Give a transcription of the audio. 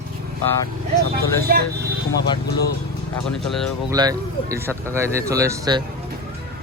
পাট সব চলে এসছে। কুমা পাটগুলো এখনই চলে যাবে বগুলায়। ইরশাদ কাকা এই যে চলে এসছে।